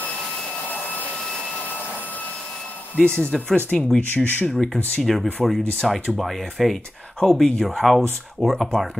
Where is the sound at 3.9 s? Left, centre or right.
Left.